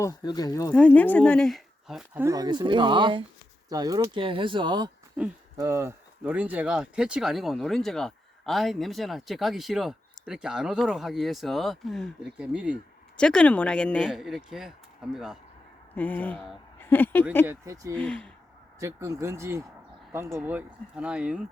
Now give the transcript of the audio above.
여기 요 아, 냄새 나네. 하도록 하겠습니다. 예, 예. 자, 요렇게 해서 노린재가 퇴치가 아니고 노린재가 아이 냄새나 쟤 가기 싫어 이렇게 안 오도록 하기 위해서 이렇게 미리 접근은 못 하겠네. 예, 이렇게 합니다. 예. 자, 노린재 퇴치 접근 금지 방법의 하나인.